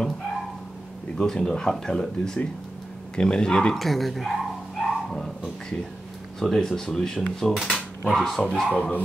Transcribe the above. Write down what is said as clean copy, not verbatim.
It goes into the hard palate, do you see? Can you manage to get it? Can. Okay. So there is a solution. So once you solve this problem,